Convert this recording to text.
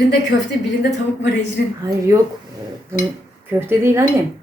Birinde köfte, birinde tavuk var Ecrin. Hayır yok. Bu köfte değil annem.